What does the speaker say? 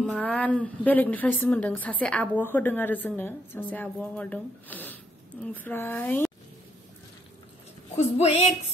इमान बेलेगनिफ्रायसो मोनदों, सासे आब'आ होदों आरो जोंनो, सासे आब'आ हरदों। ओमफ्राय खुशबू एक।